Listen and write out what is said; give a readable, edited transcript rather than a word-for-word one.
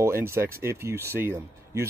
Insects if you see them. Use